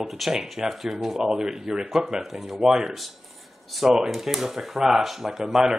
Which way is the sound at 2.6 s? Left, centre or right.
Centre.